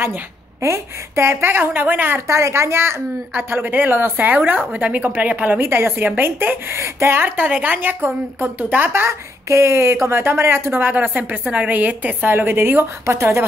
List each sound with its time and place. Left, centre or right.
0.6 s a woman's voice: right
2.2 s a woman's voice: right
3.3 s speech: right
5.6 s a woman's voice: right